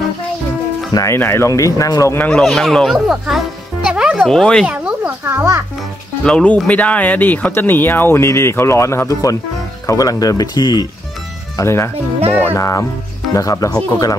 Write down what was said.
ไหนไหนลองดินั่งลงนั่งลงนั่งลง ลูบหัวเขาแต่ว่าเกิดว่าอยากลูบหัวเขาอ่ะ เราลูบไม่ได้อะดิเขาจะหนีเอานี่เขาร้อนนะครับ ทุกคนเขากำลังเดินไปที่อะไรนะบ่อน้ำนะครับ แล้วเขาก็กำลัง